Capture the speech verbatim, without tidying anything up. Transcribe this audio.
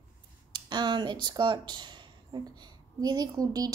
Um, it's got like really cool details.